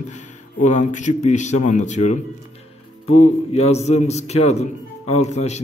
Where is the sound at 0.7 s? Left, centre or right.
Left.